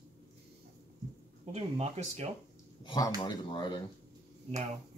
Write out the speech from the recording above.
We'll do Maka skill. Wow, I'm not even riding. No.